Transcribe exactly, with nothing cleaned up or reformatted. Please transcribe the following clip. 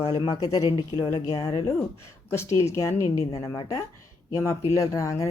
మాకైతే రెండు కిలోల గారెలు ఒక స్టీల్ can నిండిందనమాట. ఇక మా పిల్లలు రాగానే.